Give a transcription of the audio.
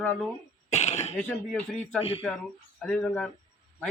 Ration బియ్యం free ఇస్తా అని చెప్పారు. అదేవిధంగా.